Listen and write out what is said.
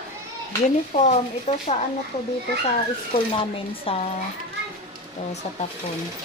Uniform. Ito sa ano to dito sa school namin sa Tapon.